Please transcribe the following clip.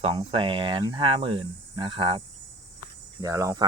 250,000นะครับ เดี๋ยวลองฟัง